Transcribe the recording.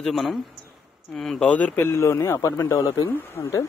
మనం బహదూర్పల్లిలోని apartment developing అంటే.